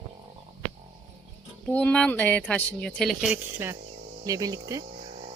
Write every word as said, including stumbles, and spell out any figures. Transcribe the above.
Bundan e, taşınıyor teleferiklerle birlikte.